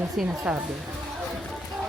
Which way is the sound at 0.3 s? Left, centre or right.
Right.